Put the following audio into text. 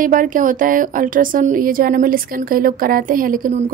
कई बार क्या होता है, अल्ट्रासाउंड ये जो एनोमली स्कैन कई लोग कराते हैं लेकिन उनको